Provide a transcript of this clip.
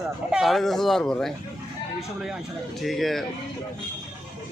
10,500 बोल रहे हैं। ठीक है।